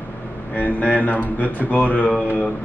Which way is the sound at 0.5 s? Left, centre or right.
Left.